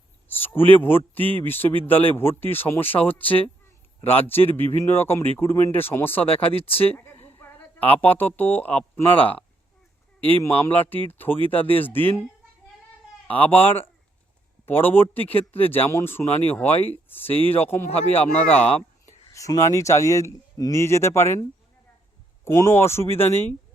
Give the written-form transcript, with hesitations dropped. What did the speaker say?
স্কুলে ভর্তি, বিশ্ববিদ্যালয়ে ভর্তির সমস্যা হচ্ছে, রাজ্যের বিভিন্ন রকম রিক্রুটমেন্টের সমস্যা দেখা দিচ্ছে। আপাতত আপনারা এই মামলাটির স্থগিতাদেশ দিন। আবার পরবর্তী ক্ষেত্রে যেমন শুনানি হয় সেই রকমভাবে আপনারা শুনানি চালিয়ে নিয়ে যেতে পারেন, কোনো অসুবিধা নেই।